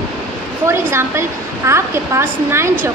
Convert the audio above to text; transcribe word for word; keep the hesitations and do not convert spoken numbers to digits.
For example, आपके पास nine.